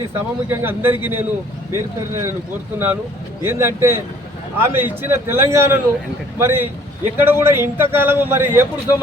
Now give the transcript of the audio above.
సభాముఖ్యంగా అందరికీ నేను పేరు పేరున నేను కోరుతున్నాను. ఏంటంటే ఆమె ఇచ్చిన తెలంగాణను మరి ఎక్కడ కూడా ఇంతకాలము మరి ఎప్పుడు.